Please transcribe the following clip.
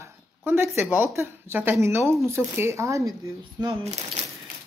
Quando é que você volta? Já terminou? Não sei o quê. Ai, meu Deus. Não.